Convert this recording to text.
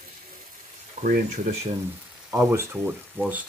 Korean tradition I was taught was